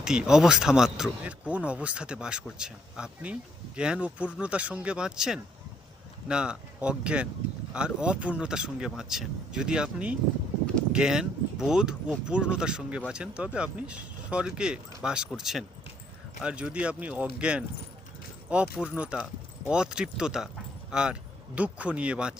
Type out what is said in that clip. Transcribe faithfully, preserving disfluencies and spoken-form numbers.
অবস্থা মাত্র। এর কোন অবস্থাতে বাস করছেন আপনি? জ্ঞান ও পূর্ণতার সঙ্গে বাঁচছেন, না অজ্ঞান আর অপূর্ণতার সঙ্গে বাঁচছেন? যদি আপনি জ্ঞান, বোধ ও পূর্ণতার সঙ্গে বাঁচেন, তবে আপনি স্বর্গে বাস করছেন। আর যদি আপনি অজ্ঞান, অপূর্ণতা, অতৃপ্ততা আর দুঃখ নিয়ে বাঁচছেন।